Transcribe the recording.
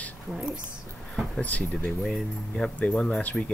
Nice. Let's see, did they win? Yep, they won last week.